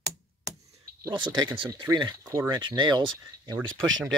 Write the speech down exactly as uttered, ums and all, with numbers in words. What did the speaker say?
We're also taking some three and a quarter inch nails and we're just pushing them down.